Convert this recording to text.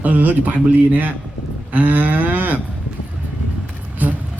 เออ อยู่ปราณบุรีนะฮะ